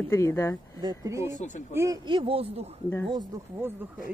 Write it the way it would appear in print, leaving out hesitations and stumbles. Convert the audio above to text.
D3, да. D3. И воздух. Да. Воздух, воздух.